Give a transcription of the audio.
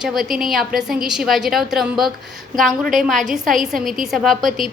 वतीने याप्रसंगी शिवाजीराव त्र्यंबक गांगुर्डे, माजी स्थायी समिती सभापती.